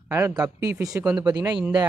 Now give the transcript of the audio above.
அதனால் கப்பி ஃபிஷ்ஷுக்கு வந்து பார்த்திங்கன்னா இந்த